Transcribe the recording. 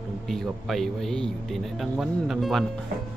လုင်းပီႈၵေႃႈ ပႂ်ႉဝႆႉယူႇတီႈၼႆႈ တင်းဝၼ်းတင်းဝၼ်း။